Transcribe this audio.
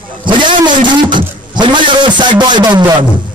Hogy elmondjuk, hogy Magyarország bajban van.